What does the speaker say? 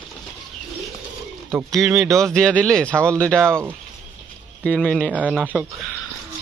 তো কৃমি ডোজ দিয়ে দিলি ছাগল দুইটা, কৃমি নাশক।